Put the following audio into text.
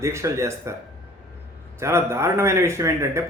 దీక్షలు చేస్తారు. చాలా దారుణమైన విషయం ఏంటంటే,